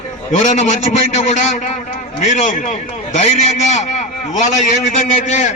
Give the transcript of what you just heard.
ఎవరైనా మర్చిపోయింటే కూడా మీరు ధైర్యంగా ఇవాళ ఏ విధంగా అయితే.